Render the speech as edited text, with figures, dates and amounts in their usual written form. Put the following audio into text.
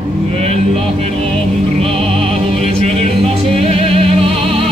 Nella penombra dolce della sera.